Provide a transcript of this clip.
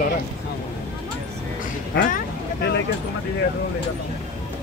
हाँ, ये लेके इसको मैं दीजिएगा तो ले जाता हूँ।